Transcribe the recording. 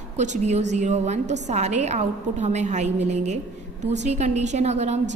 कुछ भी हो 0 1, तो सारे आउटपुट हमें हाई मिलेंगे। दूसरी कंडीशन, अगर हम